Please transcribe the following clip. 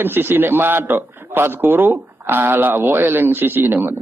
Sisi nikmat tok. Fadzkuru ala wa eling sisi nikmat.